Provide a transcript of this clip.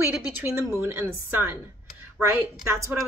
Between the moon and the sun, right? That's what I